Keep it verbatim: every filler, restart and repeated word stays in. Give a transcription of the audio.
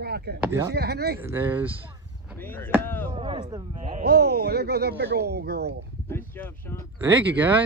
Rocket. You Yeah. see it, Henry? There's. Oh, there goes that big old girl. Nice job, Sean. Thank you, guys.